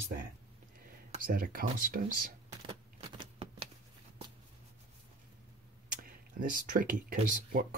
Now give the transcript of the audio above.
Is that? Is that Acosta's? And this is tricky because what